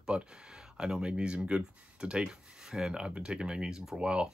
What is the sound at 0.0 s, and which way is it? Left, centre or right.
Speech, centre.